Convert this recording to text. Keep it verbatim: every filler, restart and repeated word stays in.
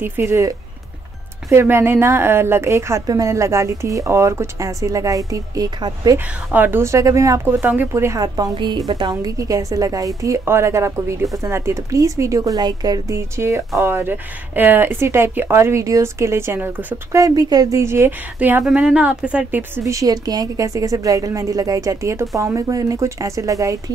फिर फिर मैंने ना लग एक हाथ पे मैंने लगा ली थी और कुछ ऐसे लगाई थी एक हाथ पे, और दूसरा का भी मैं आपको बताऊंगी, पूरे हाथ पाँव की बताऊंगी कि कैसे लगाई थी। और अगर आपको वीडियो पसंद आती है तो प्लीज़ वीडियो को लाइक कर दीजिए और इसी टाइप की और वीडियोस के लिए चैनल को सब्सक्राइब भी कर दीजिए। तो यहाँ पे मैंने ना आपके साथ टिप्स भी शेयर किए हैं कि कैसे कैसे ब्राइडल मेहंदी लगाई जाती है। तो पाँव में मैंने कुछ ऐसे लगाई थी।